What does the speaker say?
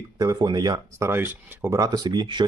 Телефони. Я стараюсь обирати собі щось.